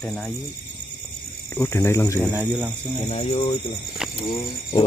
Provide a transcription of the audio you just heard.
Denayu. Oh, Denayu langsung. Denayu langsung. Denayu itu lah. Oh.